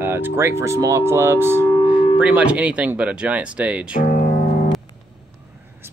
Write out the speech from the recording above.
It's great for small clubs, pretty much anything but a giant stage.